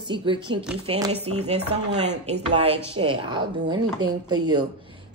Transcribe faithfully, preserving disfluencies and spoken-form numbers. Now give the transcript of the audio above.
Secret kinky fantasies, and someone is like, shit, I'll do anything for you.